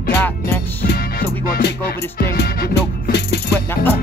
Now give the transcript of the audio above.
Got next. So we gonna take over this thing with no freaking sweat. Now,